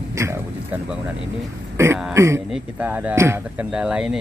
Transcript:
Kita wujudkan bangunan ini. Nah, ini kita ada terkendala ini.